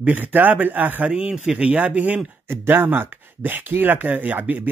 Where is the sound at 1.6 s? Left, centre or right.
Right.